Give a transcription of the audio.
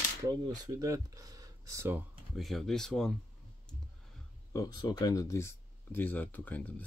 problems with that. So we have this one. So kind of these are two kind of the